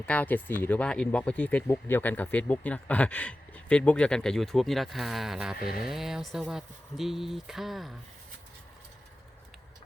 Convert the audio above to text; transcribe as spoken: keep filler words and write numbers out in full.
เก้าเจ็ดสี่ หรือว่า inbox ไปที่ Facebook เดียวกันกับ Facebook นี่นะ Facebook เดียวกันกับ YouTube นี่ละค่ะ ลาไปแล้ว สวัสดีค่ะ